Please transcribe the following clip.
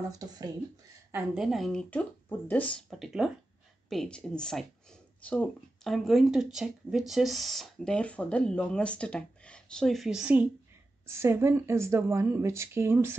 Of the frame, and then I need to put this particular page inside. So I'm going to check which is there for the longest time. So if you see, 7 is the one which came.